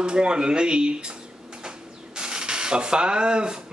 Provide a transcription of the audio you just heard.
We're going to need a 5